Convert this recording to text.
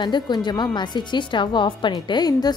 வந்து கொஞ்சமாக மசிச்சு ஸ்டவ் ஆஃப் பண்ணிவிட்டு இந்த